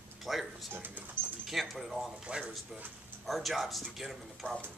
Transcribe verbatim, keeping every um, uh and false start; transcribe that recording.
Players. I mean, it, you can't put it all on the players, but our job is to get them in the proper